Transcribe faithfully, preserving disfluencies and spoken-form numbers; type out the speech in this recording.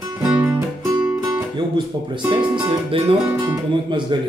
Jau bus paprastesnis ir dainuot, akompanuot mes galėsim.